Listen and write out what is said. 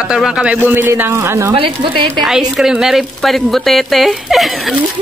Katurbang kami bumili ng ano, Palit butete. Ice cream, Mary palit butete.